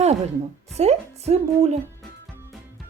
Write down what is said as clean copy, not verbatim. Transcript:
Правильно, це цибуля.